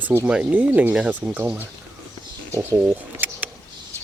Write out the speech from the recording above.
ซูมมาอีกนิดหนึ่งนะฮะซูมกล้องมา โอ้โห